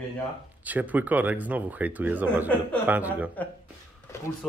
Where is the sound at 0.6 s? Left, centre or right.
Centre.